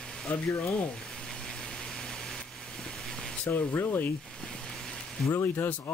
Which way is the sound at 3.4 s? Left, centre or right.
Left.